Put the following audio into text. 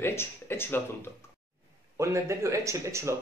H، H لا تنطق. قلنا ال WH، ال H لا.